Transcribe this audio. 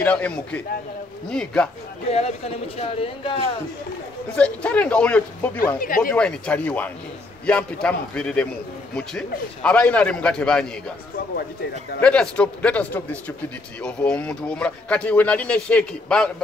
MK nyiiga. Yalabika ne mukyalenga. Nze kyalenga oyo Bobi Wine kyali wange, yampita muviriremu muki aba NRM nga tebanyiiga. Let us stop this stupidity of omuntu omula. Kati we nali ne Sheikh.